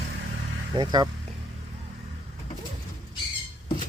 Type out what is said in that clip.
นี่ครับ